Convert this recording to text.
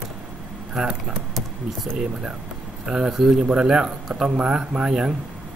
ທາດເນາະ ມີຕົວ A ມາແລ້ວ. ສະນັ້ນກໍຄືຍັງບໍ່ໄດ້ແລ້ວ ກໍຕ້ອງມາຫຍັງ?